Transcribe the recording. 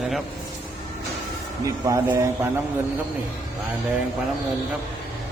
นะครับ นี่ปลาแดงปลาน้ำเงินครับนี่ปลาแดงปลาน้ำเงินครับ